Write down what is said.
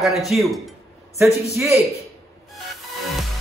Garantiu seu tique-tique.